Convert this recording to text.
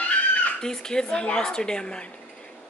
These kids have lost their damn mind.